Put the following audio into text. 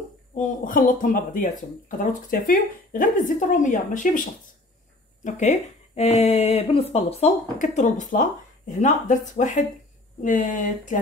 وخلطتهم مع بعضياتهم. تقدروا تكتفيو غير بالزيت الرومية ماشي بشرط. OK. بالنسبة للبصل كثروا البصله. هنا درت واحد.